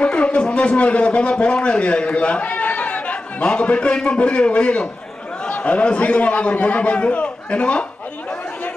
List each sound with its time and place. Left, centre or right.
0.0 s a man's voice: left